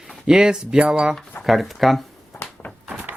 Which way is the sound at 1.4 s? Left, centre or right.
Left.